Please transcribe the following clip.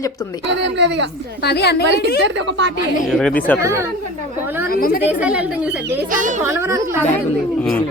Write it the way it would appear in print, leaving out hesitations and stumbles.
చెప్తుంది. ఎరగదీసేస్తుంది. పోలవరం నుంచి దేశాలు వెళ్తాం చూసా, దేశాలు పోలవరానికి లాగుతుంది.